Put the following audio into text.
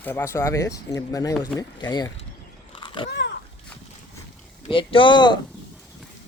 હવે પાછો આવે છે, એને બનાવ્યો છે મેં કે અહીંયા બેટો.